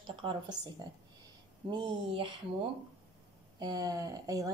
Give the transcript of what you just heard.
تقارب في الصفات. ميحموم أيضا.